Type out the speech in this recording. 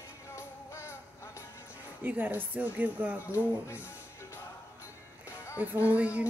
You got to still give God glory. If only you